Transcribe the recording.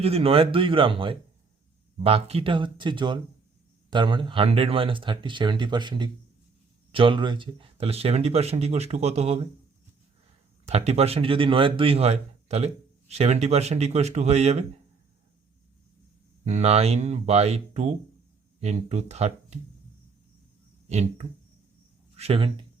যদি 9-এর 2 গ্রাম হয়, বাকিটা হচ্ছে জল। তার মানে 100 মাইনাস 30, 70% জল রয়েছে। তাহলে 70% ইকুয়ালস টু কত হবে? 30% যদি 9-এর 2 হয়, তাহলে 70% ইকুয়ালস টু হয়ে যাবে 9 by 2 into 30 into 70।